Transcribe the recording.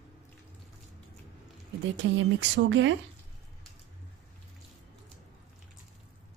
ये देखें, ये मिक्स हो गया है।